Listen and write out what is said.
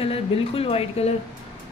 Colour, बिल्कुल white colour.